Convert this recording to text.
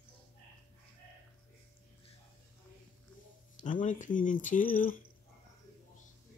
I want to clean it too.